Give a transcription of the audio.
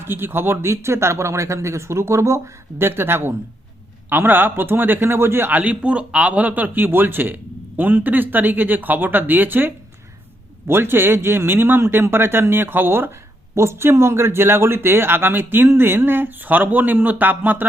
কি কি খবর দিচ্ছে, তারপর আমরা এখান থেকে শুরু করব, দেখতে থাকুন। আমরা প্রথমে দেখে নেব যে আলিপুর আবহাওয়া দপ্তর কী বলছে। 29 তারিখে যে খবরটা দিয়েছে, বলছে যে মিনিমাম টেম্পারেচার নিয়ে খবর, পশ্চিমবঙ্গের জেলাগুলিতে আগামী 3 দিন সর্বনিম্ন তাপমাত্রা।